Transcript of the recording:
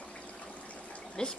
This